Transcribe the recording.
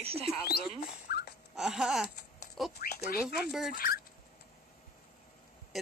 To have them. Aha! Oh, there goes one bird.